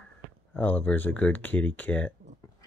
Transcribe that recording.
Oliver's a good kitty cat.